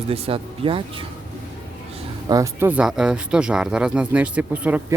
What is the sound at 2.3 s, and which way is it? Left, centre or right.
Speech, centre.